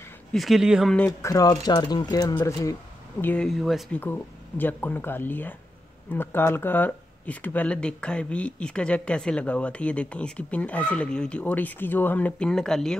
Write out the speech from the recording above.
इसके लिए हमने ख़राब चार्जिंग के अंदर से ये USB को जैक को निकाल लिया है। निकाल कर इसके पहले देखा है भी इसका जैक कैसे लगा हुआ था। ये देखें, इसकी पिन ऐसे लगी हुई थी और इसकी जो हमने पिन निकाली है।